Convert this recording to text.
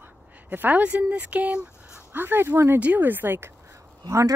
If I was in this game, all I'd want to do is like wander.